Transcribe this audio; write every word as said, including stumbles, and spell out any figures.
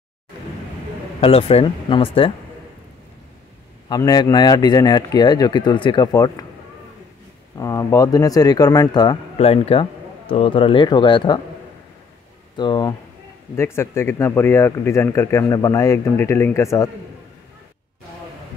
Hello friend, नमस्ते। हमने एक नया डिज़ाइन ऐड किया है जो कि तुलसी का पॉट। बहुत दिनों से रिक्वायरमेंट था क्लाइंट का, तो थोड़ा लेट हो गया था। तो देख सकते हैं कितना बढ़िया डिज़ाइन करके हमने बनाया एकदम डिटेलिंग के साथ।